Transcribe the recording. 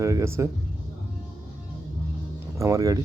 হয়ে গেছে আমার গাড়ি।